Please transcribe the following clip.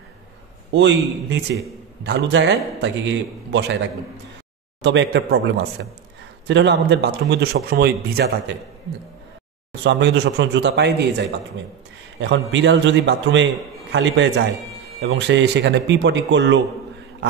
ওই নিচে ঢালু জায়গায় তাকে গিয়ে বসায় রাখবেন। তবে একটা প্রবলেম আছে, যেটা হলো আমাদের বাথরুম কিন্তু সবসময় ভিজা থাকে। সো আমরা কিন্তু সবসময় জুতা পায়ে দিয়ে যাই বাথরুমে। এখন বিড়াল যদি বাথরুমে খালি পায়ে যায় এবং সে সেখানে পিপটি করলো।